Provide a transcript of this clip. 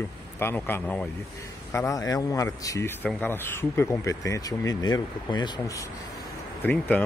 Tá no canal aí. O cara é um artista, é um cara super competente, um mineiro que eu conheço há uns 30 anos.